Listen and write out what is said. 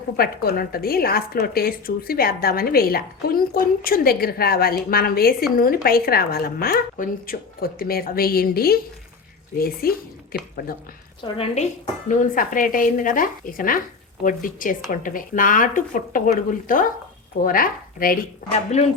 ఉప్పు పట్టుకొని ఉంటుంది. లాస్ట్లో టేస్ట్ చూసి వేద్దామని వేయలా. కొంచెం దగ్గరికి రావాలి, మనం వేసిన నూనె పైకి రావాలమ్మా. కొంచెం కొత్తిమీర వేయండి, వేసి తిప్పదాం. చూడండి నూనె సపరేట్ అయింది కదా. ఇకన వడ్డిచ్చేసుకుంటమే. నాటు పుట్టగొడుగులతో కూర రెడీ. డబ్బులు.